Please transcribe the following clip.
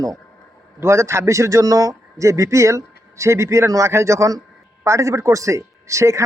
2026-এর জন্য যে বিপিএল, সেই বিপিএলে নোয়াখালী যখন পার্টিসিপেট করছে, সেখানে।